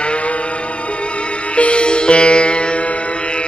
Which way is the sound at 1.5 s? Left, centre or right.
Left.